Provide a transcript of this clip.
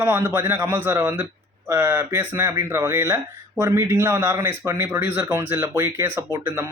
வந்து பார்த்தீங்கன்னா கமல் சாரை வந்து பேசினேன் அப்படின்ற வகையில் ஒரு மீட்டிங்லாம் வந்து ஆர்கனைஸ் பண்ணி ப்ரொடியூசர் கவுன்சிலில் போய் கேஸை போட்டு இந்த.